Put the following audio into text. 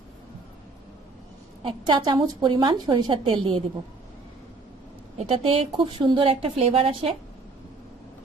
1 চা চামচ পরিমাণ সরিষার তেল দিয়ে দিব। এটাতে খুব সুন্দর একটা ফ্লেভার আসে।